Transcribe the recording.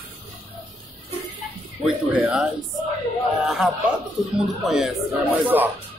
R$ 8. A rabada todo mundo conhece, né? Mas ó,